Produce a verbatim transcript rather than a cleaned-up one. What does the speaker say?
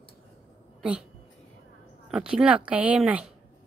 Này, nó chính là cái em này.